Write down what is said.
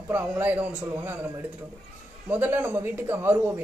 அப்புறம் அவங்களா ஏதோ ஒன்று சொல்லுவாங்க, அதை நம்ம எடுத்துகிட்டு வந்துடுவோம். முதல்ல நம்ம வீட்டுக்கு ஆர்ஓ.